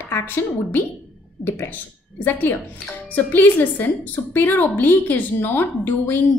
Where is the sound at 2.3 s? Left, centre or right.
Left.